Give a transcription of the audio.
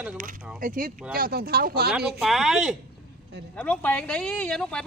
ไอชิดเจ้าต้องเท้าความ ยับลงไป ยับลงไปยังไงยับลงไป